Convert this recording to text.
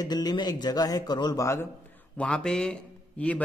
दिल्ली में एक जगह है करोल बाग, वहाँ पे ये।